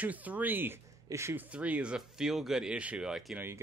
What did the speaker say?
Issue 3 is a feel-good issue. Like, you know, you